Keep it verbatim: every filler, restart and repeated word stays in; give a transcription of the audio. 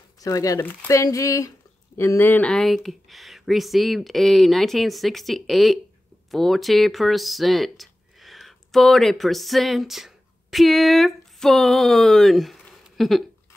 So I got a Benji, and then I received a nineteen sixty-eight forty percent. forty percent pure fun.